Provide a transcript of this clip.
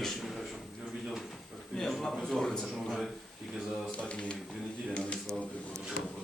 Щоб відділ активніше Ні, вона контроль це працював, тому що ми вже тільки за останні 2 неділі на них склали три протоколи.